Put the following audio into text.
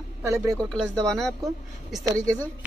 पहले ब्रेक और क्लच दबाना है आपको इस तरीके से।